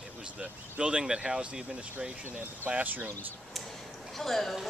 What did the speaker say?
It was the building that housed the administration and the classrooms. Hello.